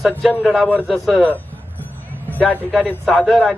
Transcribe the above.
सज्जनगडावर जसं त्या ठिकाणी चादर आणि.